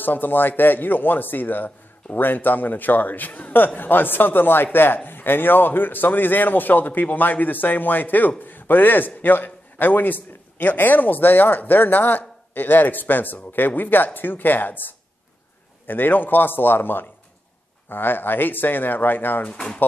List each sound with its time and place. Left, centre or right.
0.0 s a man's voice: left
19.5 s speech: centre